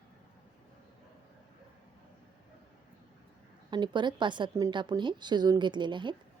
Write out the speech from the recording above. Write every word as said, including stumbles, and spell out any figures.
आणि परत पाच सात मिनटं आपण हे शिजवून घेतलेले आहेत.